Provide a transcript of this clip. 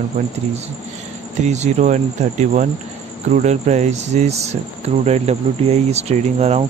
1.330 and 31. Crude oil prices, crude oil WTI is trading around